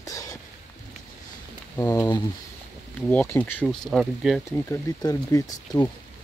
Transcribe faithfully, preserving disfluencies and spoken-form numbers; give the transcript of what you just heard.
Um, walking shoes are getting a little bit too.